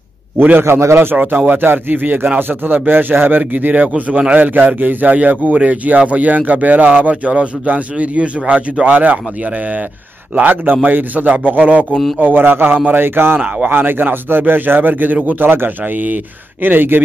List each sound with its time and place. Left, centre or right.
0.4 s a man's voice: right
0.7 s speech: right
1.1 s a man's voice: right
10.3 s speech: right